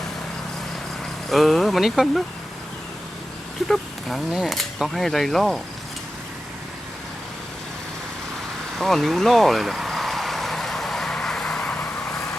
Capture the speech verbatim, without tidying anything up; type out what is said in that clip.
เออมานี่ก่อนลูก จุ๊บนั่นแน่ต้องให้อะไรล่อ ต้องเอานิ้วล่อเลยเหรอ